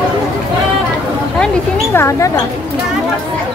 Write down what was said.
Kan di sini nggak ada dah.